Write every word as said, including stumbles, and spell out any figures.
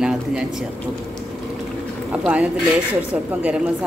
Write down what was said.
അതിനകത്ത് ഞാൻ ചേർത്തു. അപ്പോൾ അതിനകത്ത് ലേശം ഒരു സ്വല്പം ഗരം മസാല.